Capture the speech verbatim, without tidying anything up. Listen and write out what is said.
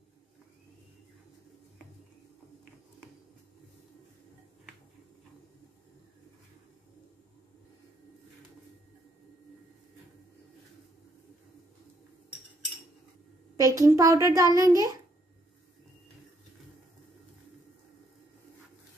Baking powder डालेंगे।